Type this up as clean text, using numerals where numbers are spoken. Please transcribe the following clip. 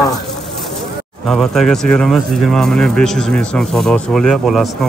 Navbatdagi sigirimiz 20 million 500 ming so'm savdosi bo'lyapti. Bolasidan.